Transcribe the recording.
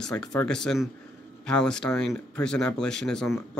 Like Ferguson, Palestine, prison abolitionism,